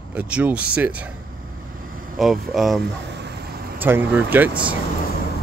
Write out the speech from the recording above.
A dual set of tongue groove gates.